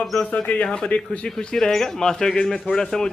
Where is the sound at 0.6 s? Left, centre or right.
Centre.